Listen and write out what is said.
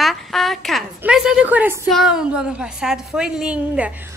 a casa. Mas a decoração do ano passado foi linda.